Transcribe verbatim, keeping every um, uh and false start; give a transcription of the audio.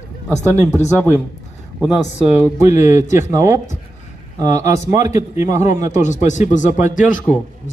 Остальным призовым у нас были Техноопт, Асмаркет. Им огромное тоже спасибо за поддержку.